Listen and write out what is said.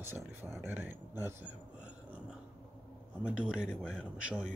75, that ain't nothing, but I'm gonna do it anyway, and I'm gonna show you.